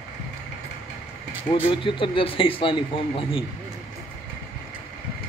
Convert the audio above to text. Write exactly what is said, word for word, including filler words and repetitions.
वो जो उतर जाता है इस पानी फोन पानी।